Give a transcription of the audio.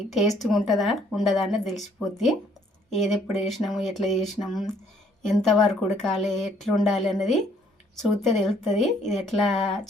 టేస్ట్గా ఉంటుందా ఉండదా అన్నది తెలిసిపోద్ది. ఏది ఎప్పుడు చేసినాము, ఎట్లా చేసినాము, ఎంతవరకు ఉడకాలి, ఎట్లా ఉండాలి అన్నది చూస్తే తెలుస్తుంది. ఇది ఎట్లా.